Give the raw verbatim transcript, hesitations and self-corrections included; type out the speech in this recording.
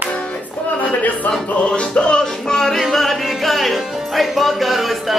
Ай, понад лесом дождь, дождь, мары набегают, ай, под горой.